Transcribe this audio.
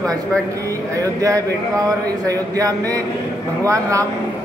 भाजपा की अयोध्या है बेटमा, और इस अयोध्या में भगवान राम।